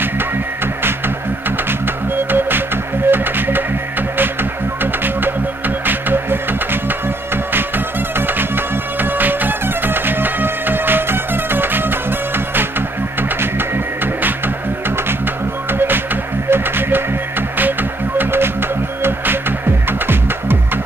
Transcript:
(no speech)